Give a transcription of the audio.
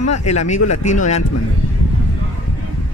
El amigo latino de Ant-Man?